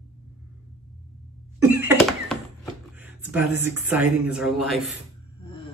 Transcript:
It's about as exciting as our life.